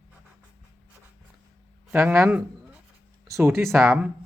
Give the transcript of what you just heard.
ดังนั้นสูตรที่ 3